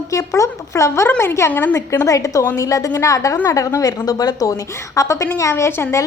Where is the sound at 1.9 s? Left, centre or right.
Left.